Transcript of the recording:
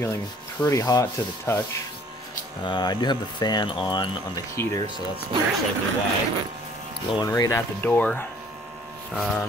Feeling pretty hot to the touch. I do have the fan on the heater, so that's most likely why. Blowing right at the door.